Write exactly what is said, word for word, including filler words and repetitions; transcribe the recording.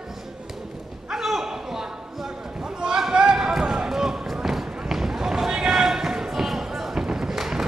Hallo! Kom nu, Ahmed! Kom nu igen!